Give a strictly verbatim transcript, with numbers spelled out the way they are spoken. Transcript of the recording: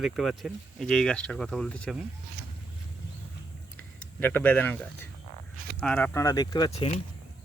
দেখতে পাচ্ছেন, এই যে এই গাছটার কথা বলতেছি আমি, এটা একটা বেদানার গাছ। আর আপনারা দেখতে পাচ্ছেন।